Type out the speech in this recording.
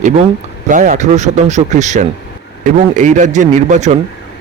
এবং প্রায় 18% খ্রিস্টান। এবং এই রাজ্যের নির্বাচন।